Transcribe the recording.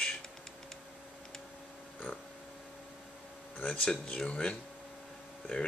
And that's it. Zoom in. There.